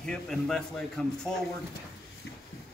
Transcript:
Hip and left leg comes forward.